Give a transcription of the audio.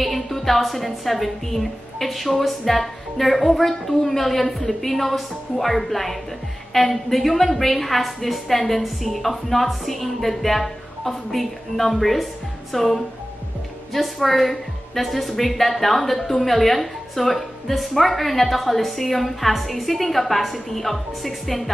In 2017, it shows that there are over 2 million Filipinos who are blind. And the human brain has this tendency of not seeing the depth of big numbers. So let's just break that down, the 2 million. So the Smart Araneta Coliseum has a seating capacity of 16,000.